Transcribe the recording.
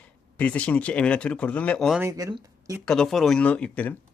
PlayStation 2 emülatörü kurdum ve ona ne yükledim? İlk God of War oyununu yükledim.